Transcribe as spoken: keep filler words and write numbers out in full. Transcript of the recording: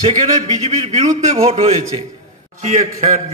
সেখানে বিজেপির বিরুদ্ধে ভোট হয়েছে।